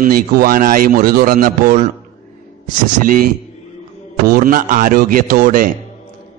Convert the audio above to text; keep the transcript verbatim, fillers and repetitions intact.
നീക്കുവാനായി മുറി തുറന്നപ്പോൾ സിസിലി പൂർണ്ണ ആരോഗ്യത്തോടെ.